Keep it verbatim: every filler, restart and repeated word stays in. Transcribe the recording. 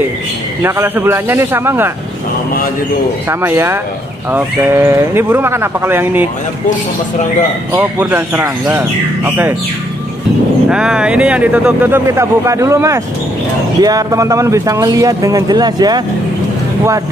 Nah, kalau sebelahnya ini sama nggak? Sama aja tuh. Sama ya. Oke. Ini burung makan apa kalau yang ini? Makanya pur sama serangga. Oh, pur dan serangga. Oke. Nah, ini yang ditutup-tutup kita buka dulu, Mas. Biar teman-teman bisa ngelihat dengan jelas ya. Waduh.